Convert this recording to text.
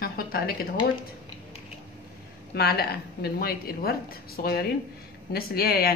هنحط عليه كده اهوت معلقه من مية الورد صغيرين، الناس اللي هي يعني.